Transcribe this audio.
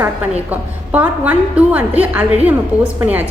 Start பண்ணியிருக்கோம். Part 1, 2 and 3 already நம்ம post பண்ணியாச்சு.